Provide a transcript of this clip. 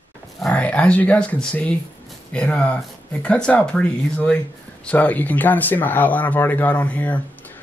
All right, as you guys can see, it cuts out pretty easily. So you can kind of see my outline I've already got on here.